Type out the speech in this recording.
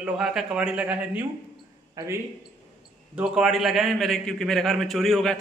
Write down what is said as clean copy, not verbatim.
लोहा का कबाड़ी लगा है न्यू, अभी 2 कबाड़ी लगाए हैं मेरे, क्योंकि मेरे घर में चोरी हो गया।